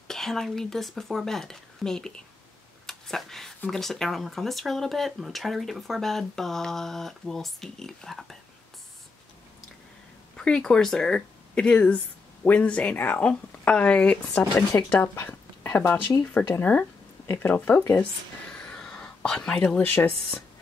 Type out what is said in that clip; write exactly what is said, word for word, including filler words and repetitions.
Can I read this before bed? Maybe. So I'm gonna sit down and work on this for a little bit. I'm gonna try to read it before bed, but we'll see what happens. Precursor. It is Wednesday now. I stopped and picked up hibachi for dinner, if it'll focus on my delicious